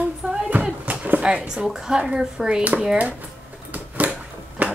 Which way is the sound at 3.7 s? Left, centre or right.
Right.